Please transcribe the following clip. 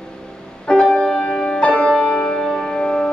(no speech)